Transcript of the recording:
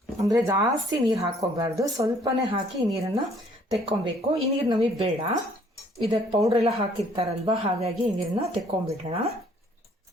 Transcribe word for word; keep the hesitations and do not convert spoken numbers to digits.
ಅಂದರೆ ಜಾಸ್ತಿ ನೀರು ಹಾಕೋಬಾರ್ದು, ಸ್ವಲ್ಪನೇ ಹಾಕಿ ಈ ನೀರನ್ನು ತೆಕ್ಕೊಬೇಕು. ಈ ನೀರು ನಮಗೆ ಬೇಡ, ಇದಕ್ಕೆ ಪೌಡ್ರೆಲ್ಲ ಹಾಕಿರ್ತಾರಲ್ವ, ಹಾಗಾಗಿ ಈ ನೀರನ್ನ ತೆಕ್ಕೊಂಬಿಡೋಣ.